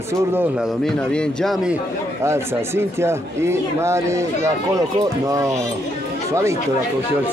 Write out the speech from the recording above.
Zurdo, la domina bien Yami, alza Cintia y Mari la colocó, no, suavito la cogió el